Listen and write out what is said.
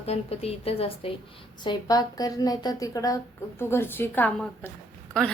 गणपती इथंच असते. स्वयंपाक कर, नाही तर तिकडं तू घरची कामं कर. कोण?